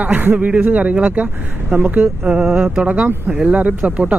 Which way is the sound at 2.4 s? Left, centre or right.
Centre.